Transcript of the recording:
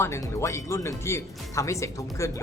หนึ่งหรือว่าอีกรุ่นหนึ่งที่ทำให้เสียงทุ้มขึ้น